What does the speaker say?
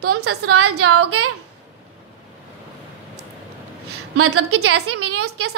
तुम ससुराल जाओगे? मतलब कि जैसे मिनी उसके।